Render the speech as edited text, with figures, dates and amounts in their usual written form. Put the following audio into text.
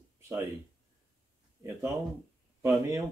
Sair. Então, para mim é um